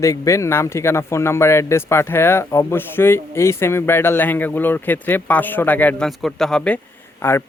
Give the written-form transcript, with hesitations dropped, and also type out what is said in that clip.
দেখবেন, নাম, ঠিকানা, phone number, address পাঠায়া অবশ্যই এই সেমি ব্রাইডাল লেহেঙ্গাগুলোর ক্ষেত্রে 500 টাকা অ্যাডভান্স করতে হবে। আর